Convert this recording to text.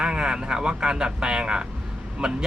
น้างานนะฮะว่าการดัดแปลงอ่ะ มัน